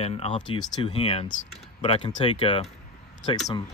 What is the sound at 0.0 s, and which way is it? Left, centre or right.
Speech, left.